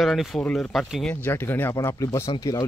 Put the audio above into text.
आणि four wheeler parking आहे, ज्या ठिकाणी आपण आपली बसंती लावली.